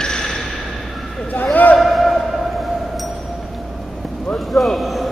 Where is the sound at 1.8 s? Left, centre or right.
Centre.